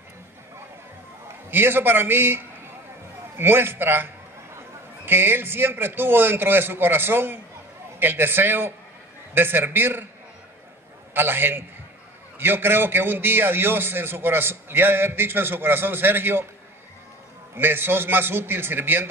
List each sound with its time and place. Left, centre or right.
1.5 s a man's voice: right
11.1 s a man's voice: right
17.6 s a man's voice: right